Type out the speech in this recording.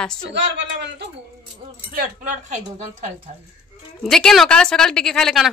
Sugar ବାଲା ମାନେ ତ ପ୍ଲେଟ ପ୍ଲେଟ ଖାଇ ଦଉଛନ୍ ଥାଳି ଥାଳି। ଯେ କେନ କାଳେ ସକାଳେ ଟିକେ ଖାଇଲେ କାଣା?